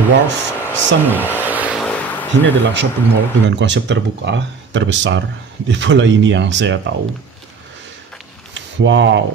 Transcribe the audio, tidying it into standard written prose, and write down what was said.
Wharf Sunway. Ini adalah shopping mall dengan konsep terbuka terbesar di pulau ini yang saya tahu. Wow.